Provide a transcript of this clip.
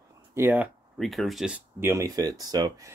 Yeah, recurves just deal me fits. So.